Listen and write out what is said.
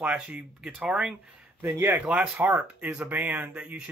Flashy guitaring, then yeah, Glass Harp is a band that you should